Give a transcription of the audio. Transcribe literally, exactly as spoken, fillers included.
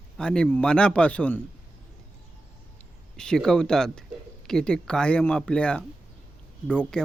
आणि मनापासून शिकवतात की ते कायम आपल्या डोक्या.